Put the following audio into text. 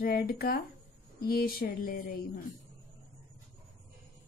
Red का ये shade ले रही हूँ।